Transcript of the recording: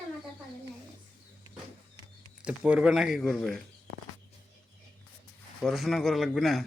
মাথা পাগল হয়ে গেছে। তো পড়বে না কি করবে? পড়াশোনা করা লাগবে না?